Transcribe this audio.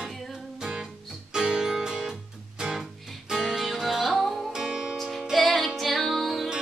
And he won't back down.